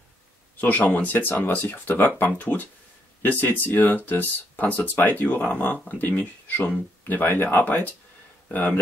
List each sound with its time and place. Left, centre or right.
0.6 s speech: left